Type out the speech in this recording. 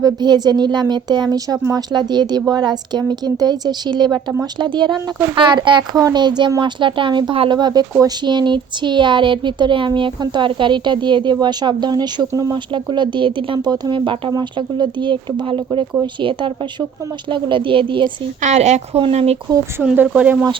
ভেজে নিলাম। এতে আমি সব মশলা দিয়ে দিব। আর আজকে আমি কিন্তু এই যে শিলে বাটা মশলা দিয়ে রান্না করব। আর এখন এই যে মশলাটা আমি ভালোভাবে কষিয়ে নিচ্ছি। আর এর ভিতরে আমি এখন তরকারিটা দিয়ে দেবো। আর সব ধরনের শুকনো মশলাগুলো দিয়ে দিলাম। প্রথমে বাটা মশলাগুলো দিয়ে একটু ভালো করে কষিয়ে তারপর শুকনো মশলাগুলো দিয়ে দিয়েছি। আর এখন আমি খুব সুন্দর করে মশলা